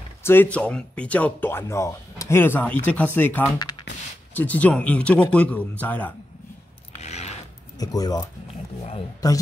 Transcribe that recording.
这种比较短哦，彼个啥，伊这较细空，这种，因为这我规格毋知啦，会过无？但是。